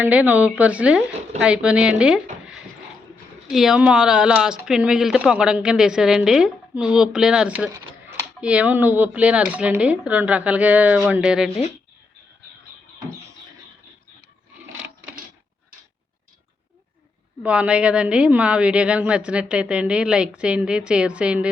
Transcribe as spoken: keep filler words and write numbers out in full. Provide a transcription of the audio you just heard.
అండి నువ్వు పరుసులు అయిపోయినాయండి. ఏమో లాస్ట్ పిండి మిగిలితే పొంగడం కింద వేసారండి. నువ్వు ఉప్పు లేని అరిసెలు, ఏమో నువ్వు ఉప్పు లేని అరిసెలు అండి. రెండు రకాలుగా వండారండి. బాగున్నాయి కదండి. మా వీడియో కనుక నచ్చినట్లయితే అండి లైక్ చేయండి, షేర్ చేయండి.